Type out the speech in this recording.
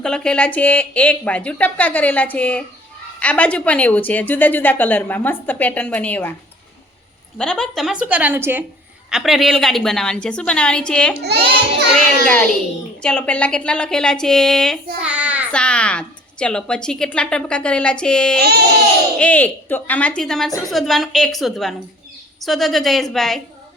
લખેલા છે, એક બાજુ ટપકા કરેલા છે. આ બાજુ પણ એવું છે, જુદા જુદા કલરમાં મસ્ત પેટર્ન બને એવા. બરાબર? તમારે શું કરવાનું છે? આપણે રેલગાડી બનાવવાની છે. શું બનાવવાની છે? રેલગાડી. ચલો, પહેલા કેટલા લખેલા છે? 7. ચલો, પછી કેટલા ટપકા કરેલા છે? એક. તો આમાંથી તમારે શું શોધવાનું? એક શોધવાનું. શોધો તો જયેશભાઈ.